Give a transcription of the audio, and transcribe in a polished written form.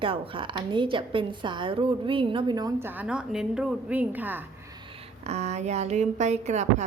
9ค่ะ อันนี้จะเป็นสายรูดวิ่งเนาะพี่น้องจ๋าเนาะเน้นรูดวิ่งค่ะ อย่าลืมไปกลับค่ะ